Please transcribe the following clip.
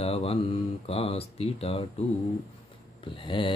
1 cos theta 2 plus.